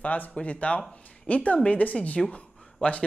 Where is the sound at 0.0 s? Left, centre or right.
Left.